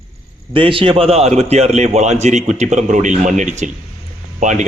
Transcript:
ദേശീയപാത 66-ലെ വളാഞ്ചേരി കുറ്റിപ്പുറം റോഡിൽ മണ്ണിടിച്ചിൽ. പാണ്ടിക.